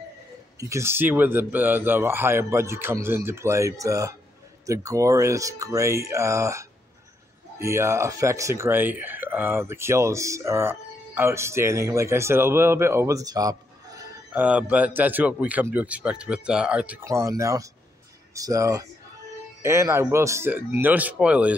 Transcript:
You can see where the higher budget comes into play. The gore is great. The effects are great. The kills are outstanding. Like I said, a little bit over the top. But that's what we come to expect with Art the Clown now. So, and I will, no spoilers.